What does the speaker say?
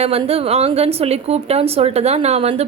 வந்து வாங்கன்னு சொல்லி கூப்பிட்டான்னு சொல்லிட்டு தான் நான் வந்து.